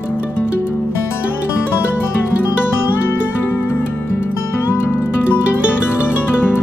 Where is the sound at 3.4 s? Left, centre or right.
Left.